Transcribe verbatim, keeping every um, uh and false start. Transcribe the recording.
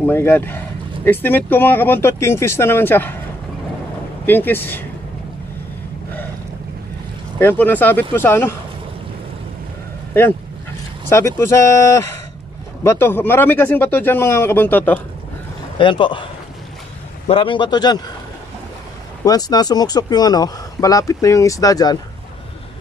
Oh my God. Estimate ko mga kabuntot, kingfish na naman siya. Kingfish. Ayan po, nasabit po sa ano. Ayan. Sabit po sa bato. Marami kasing bato dyan mga kabuntot, oh. Ayan po. Maraming bato dyan. Once na sumuksok yung ano, malapit na yung isda dyan.